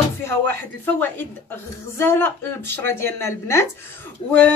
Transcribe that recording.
وفيها واحد الفوائد غزاله للبشره ديالنا البنات.